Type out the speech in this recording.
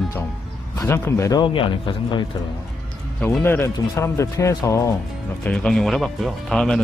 점, 가장 큰 매력이 아닐까 생각이 들어요. 자, 오늘은 좀 사람들 피해서 이렇게 일광욕을 해봤고요. 다음에는.